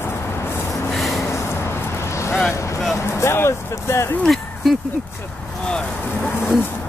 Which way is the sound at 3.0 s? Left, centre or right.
Left.